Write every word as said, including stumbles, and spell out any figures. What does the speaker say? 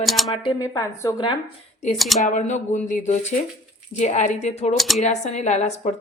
બનાવવા માટે મેં પાંચસો ગ્રામ દેશી બાવળનો ગુંદ લીધો છે, જે આ રીતે થોડો પીળાશ અને લાલાશ પડતો.